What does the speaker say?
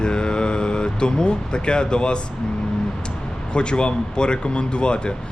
Тому таке до вас хочу вам порекомендувати.